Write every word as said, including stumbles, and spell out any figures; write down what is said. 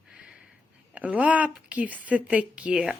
Лапки, все таке.